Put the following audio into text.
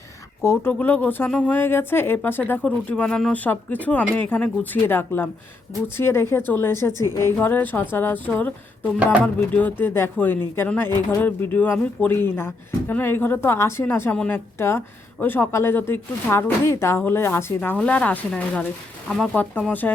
কৌটোগুলো গোছানো হয়ে গেছে। এ পাশে দেখো রুটি বানানোর সব কিছু আমি এখানে গুছিয়ে রাখলাম। গুছিয়ে রেখে চলে এসেছি। এই ঘরে সচরাচর তোমরা আমার ভিডিওতে দেখোইনি, কেননা এই ঘরের ভিডিও আমি করিই না, কেন এই ঘরে তো আসি না সেমন একটা। ওই সকালে যদি একটু ঝাড়ু দিই তাহলে আসি, না হলে আর আসি না এই ঘরে। আমার কর্তামশাই।